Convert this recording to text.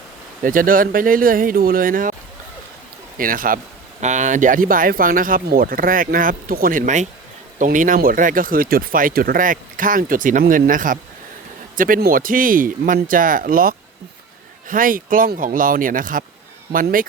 เดี๋ยวจะเดินไปเรื่อย ๆ ให้ดูเลยนะครับ นี่นะครับเดี๋ยวอธิบายให้ฟังนะครับ โหมดแรกนะครับ ทุกคนเห็นไหม ตรงนี้นะโหมดแรกก็คือจุดไฟจุดแรกข้างจุดสีน้ำเงินนะครับ จะเป็นโหมดที่มันจะล็อก ให้กล้องของเราเนี่ยนะครับ มันไม่